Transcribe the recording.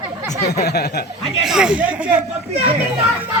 அதேதான். AK puppy.